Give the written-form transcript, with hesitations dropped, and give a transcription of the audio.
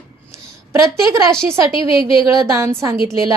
प्रत्येक राशीसाठी वेगवेगळं दान सांगितलेलं.